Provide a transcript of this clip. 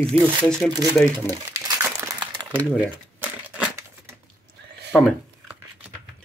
Δύο special που δεν τα είχαμε. Πολύ ωραία. Πάμε.